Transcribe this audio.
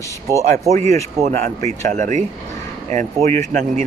Po, ay 4 years po na unpaid salary and 4 years nang hindi.